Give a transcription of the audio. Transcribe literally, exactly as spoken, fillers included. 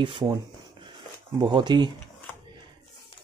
Phone बहुत ही।